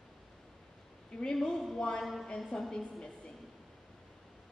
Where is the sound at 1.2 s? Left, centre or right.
Left.